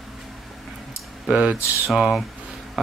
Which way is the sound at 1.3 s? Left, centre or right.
Centre.